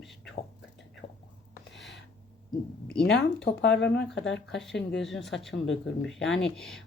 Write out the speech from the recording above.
Çok kötü, çok. İnan toparlanana kadar kaşın, gözün, saçın dökülmüş. Yani.